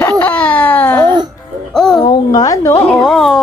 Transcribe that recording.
Oo nga, no? Oh.